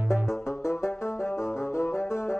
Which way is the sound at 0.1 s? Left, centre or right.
Left.